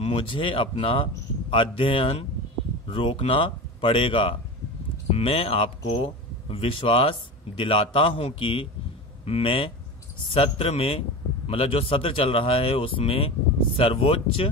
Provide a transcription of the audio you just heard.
मुझे अपना अध्ययन रोकना पड़ेगा। मैं आपको विश्वास दिलाता हूं कि मैं सत्र में, मतलब जो सत्र चल रहा है उसमें सर्वोच्च।